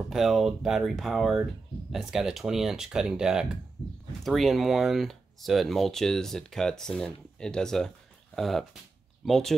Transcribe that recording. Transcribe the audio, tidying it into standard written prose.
Propelled, battery powered. It's got a 20-inch cutting deck, 3-in-1, so it mulches, it cuts, and it does a mulches.